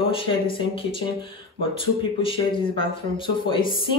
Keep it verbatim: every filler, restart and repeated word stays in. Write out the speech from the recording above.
All share the same kitchen, but two people share this bathroom. So for a single